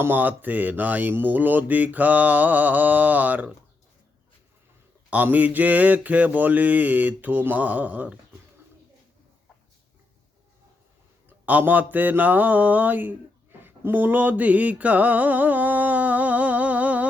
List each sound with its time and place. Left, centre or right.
0.0 s speech: right
5.1 s speech: right
11.3 s speech: right
13.6 s a sound: right